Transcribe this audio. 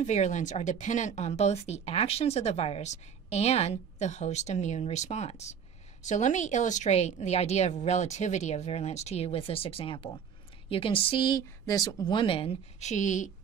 Virulence are dependent on both the actions of the virus and the host immune response. So let me illustrate the idea of relativity of virulence to you with this example. You can see this woman, she